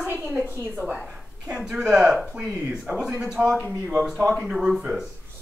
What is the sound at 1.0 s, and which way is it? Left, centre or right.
Speech, centre.